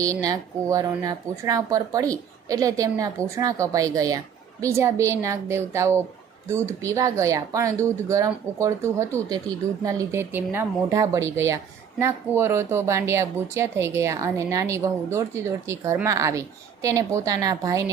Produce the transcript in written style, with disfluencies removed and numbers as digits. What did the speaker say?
નાગકુંવરોના પૂંછડા ઉપર પડી એટલે તેમના પૂંછડા કપાઈ ગયા. બીજા બે નાગદેવતાઓ દૂધ પીવા ગયા, પણ દૂધ ગરમ ઉકળતું હતું તેથી દૂધના લીધે તેમના મોઢા બળી ગયા. નાગકુંવરો તો બાંડિયા બૂચિયા થઈ ગયા અને નાની વહુ દોડતી દોડતી ઘરમાં આવી. તેને પોતાના ભાઈને.